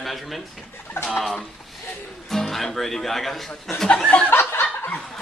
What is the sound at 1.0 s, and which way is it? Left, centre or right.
Speech, left.